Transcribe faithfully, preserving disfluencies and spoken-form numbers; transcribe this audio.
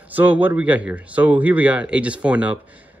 So what do we got here? So here we got ages four and up.